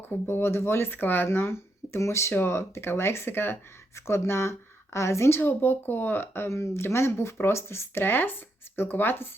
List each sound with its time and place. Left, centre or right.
0.3 s speech: left
2.0 s speech: left
5.4 s speech: left
6.5 s speech: left